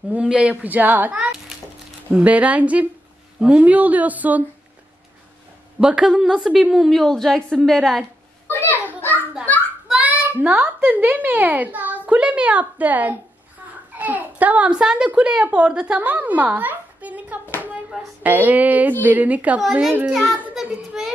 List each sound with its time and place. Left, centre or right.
0.1 s a child's voice: centre
1.1 s a child's voice: centre
5.8 s a woman's voice: centre
8.5 s children playing: left
9.9 s child singing: right
10.9 s a child's voice: right
14.7 s a woman's voice: centre
16.0 s a sound: right
18.2 s a child's voice: right
20.1 s a woman's voice: centre
20.9 s child singing: centre